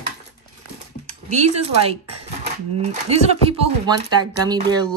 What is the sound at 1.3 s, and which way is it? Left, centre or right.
Speech, centre.